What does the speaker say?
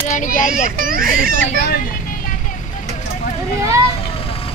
क्या।